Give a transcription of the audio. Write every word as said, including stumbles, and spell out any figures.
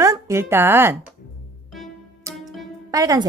일단 빨간색.